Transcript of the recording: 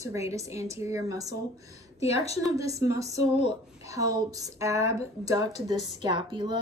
Serratus anterior muscle. The action of this muscle helps abduct the scapula.